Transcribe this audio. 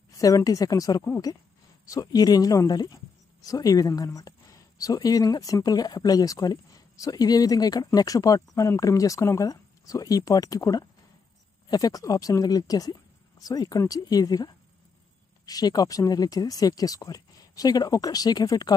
70 seconds వరకు. Okay, so ఈ రేంజ్లో ఉండాలి. సో ఈ విధంగా అనమాట. సో ఈ విధంగా సింపుల్గా అప్లై చేసుకోవాలి. సో ఇదే విధంగా ఇక్కడ నెక్స్ట్ పార్ట్ మనం ట్రిమ్ చేసుకున్నాం కదా, సో ఈ పార్ట్కి కూడా ఎఫెక్ట్స్ ఆప్షన్ మీద క్లిక్ చేసి సో ఇక్కడ నుంచి ఈజీగా షేక్ ఆప్షన్ మీద క్లిక్ చేసి షేక్ చేసుకోవాలి. సో ఇక్కడ ఒక షేక్ ఎఫెక్ట్.